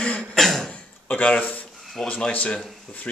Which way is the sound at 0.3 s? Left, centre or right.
Centre.